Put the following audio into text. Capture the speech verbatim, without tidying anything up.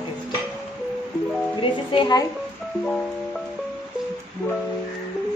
Gift. Gracie, say hi.